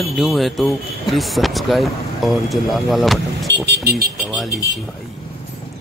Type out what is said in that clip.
New है तो please subscribe और जो लाल वाला बटन उसको प्लीज़ दबा लीजिए भाई।